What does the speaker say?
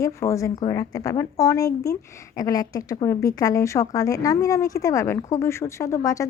Frozen করে রাখতে পারবেন অনেক দিন। এগুলো একটা একটা করে বিকালে সকালে নামিয়ে নামিয়ে খেতে পারবেন। খুবই সুস্বাদু বাচ্চাদের।